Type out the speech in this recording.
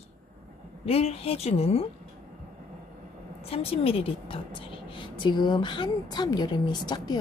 해주는 30ml짜리. 지금 한참 여름이 시작되어.